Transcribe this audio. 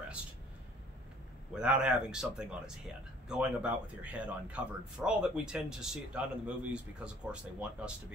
Without having something on his head. Going about with your head uncovered, for all that we tend to see it done in the movies, because of course they want us to be.